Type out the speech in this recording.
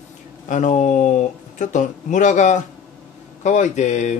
ちょっとムラが乾いて。